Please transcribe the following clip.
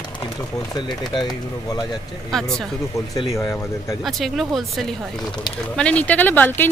কিন্তু wholesale rate এটা এইগুলো বলা যাচ্ছে, এগুলো শুধু হোলসেলই হয় আমাদের কাছে। আচ্ছা, এগুলো হোলসেলই হয়, শুধু হোলসেল। মানে নিতে গেলে বাল্কেই।